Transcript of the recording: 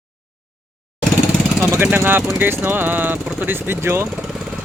Magandang hapon guys, no. For today's video,